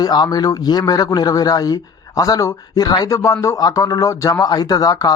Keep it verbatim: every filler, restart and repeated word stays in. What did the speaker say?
హామీలు ఏ మేరకు నెరవేరాయి? అసలు ఈ రైతు బంధు అకౌంట్లో జమ అవుతుందా? కాదా?